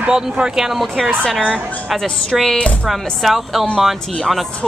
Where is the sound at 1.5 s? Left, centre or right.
Centre.